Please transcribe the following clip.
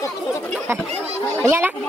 Unya na.